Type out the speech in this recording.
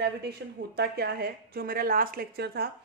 Gravitation होता क्या है, जो मेरा लास्ट लेक्चर था।